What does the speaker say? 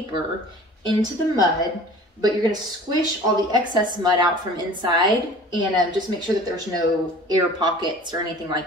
Into the mud, but you're gonna squish all the excess mud out from inside and just make sure that there's no air pockets or anything like